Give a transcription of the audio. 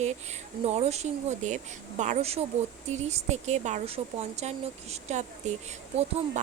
নরসিংহদেব 1232 থেকে 1255 খ্রিস্টাব্দে প্রথম।